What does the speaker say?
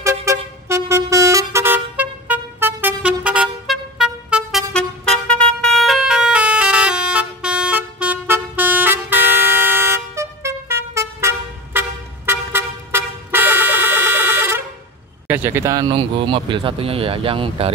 Guys ya, kita nunggu mobil satunya ya, yang dari